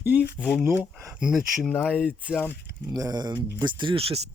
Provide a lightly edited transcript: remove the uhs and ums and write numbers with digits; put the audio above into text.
І воно починається швидше.